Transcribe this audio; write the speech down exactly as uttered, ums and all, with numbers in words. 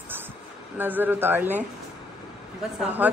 नज़र उतार लें। बस। बहुत।